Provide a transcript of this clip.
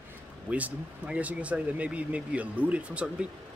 Wisdom, I guess you can say, that maybe eluded from certain people.